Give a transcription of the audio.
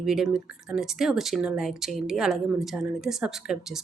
Video మీకు కనుక నచ్చితే ఒక చిన్న లైక్ చేయండి. అలాగే మన ఛానల్ అయితే సబ్స్క్రైబ్ చేసుకోండి.